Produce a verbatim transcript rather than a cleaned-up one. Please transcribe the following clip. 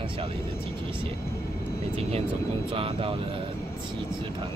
小的一只寄居蟹。所以今天总共抓到了七只螃。